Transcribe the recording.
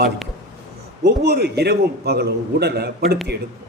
பாதிக்கும். ஒவ்வொரு இரவும் பகலும் உடலை படுத்தி எடுக்கும்.